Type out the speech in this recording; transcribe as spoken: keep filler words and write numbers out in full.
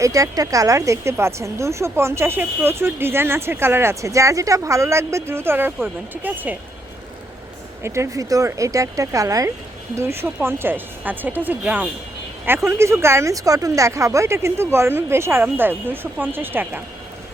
এটা একটা কালার দেখতে পাচ্ছেন, দুশো পঞ্চাশে প্রচুর ডিজাইন আছে, কালার আছে। যার যেটা ভালো লাগবে দ্রুত অর্ডার করবেন, ঠিক আছে? এটার ভিতর এটা একটা কালার, দুশো পঞ্চাশ। আচ্ছা, এটা হচ্ছে গ্রাউন্ড। এখন কিছু গার্মেন্টস কটন দেখাবো, এটা কিন্তু গরমে বেশ আরামদায়ক, দুশো পঞ্চাশ টাকা।